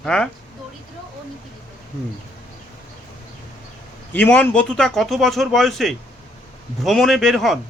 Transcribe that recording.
হ্যাঁ। দরিদ্র ও নিপীড়িত। ইবন বতুতা কত বছর বয়সে ভ্রমণে বের হন?